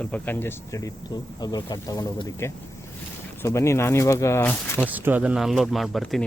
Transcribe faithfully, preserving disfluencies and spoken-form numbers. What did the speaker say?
ಸ್ವಲ್ಪ ಕಂಜೆಸ್ಟೆಡ್ ಇತ್ತು agro cart ತೊಗೊಂಡು ಹೋಗೋದಕ್ಕೆ. ಸೊ ಬನ್ನಿ, ನಾನಿವಾಗ ಫಸ್ಟು ಅದನ್ನು ಅನ್ಲೋಡ್ ಮಾಡಿ ಬರ್ತೀನಿ.